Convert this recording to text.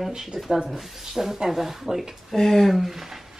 She just doesn't. She doesn't ever, like.